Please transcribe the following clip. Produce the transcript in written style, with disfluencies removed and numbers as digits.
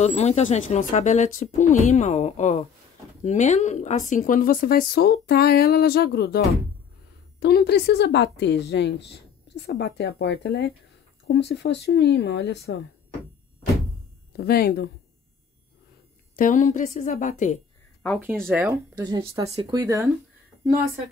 Muita gente não sabe, ela é tipo um imã, ó, ó. Menos, assim, quando você vai soltar ela, ela já gruda, ó. Então, não precisa bater, gente. Não precisa bater a porta, ela é como se fosse um imã, olha só. Tá vendo? Então, não precisa bater. Álcool em gel, pra gente tá se cuidando. Nossa.